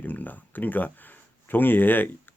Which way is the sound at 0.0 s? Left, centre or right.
Left.